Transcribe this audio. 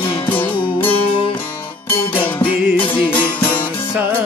Tu, û dem bizi insan.